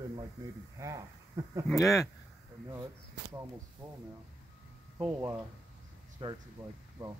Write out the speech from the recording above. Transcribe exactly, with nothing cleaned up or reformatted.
Been like maybe half. Yeah. But no, it's, it's almost full now. Full uh, starts at like, well,